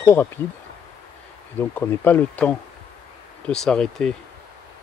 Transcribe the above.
Trop rapide, et donc on n'ait pas le temps de s'arrêter.